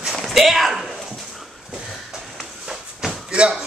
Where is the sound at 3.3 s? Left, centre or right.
Centre.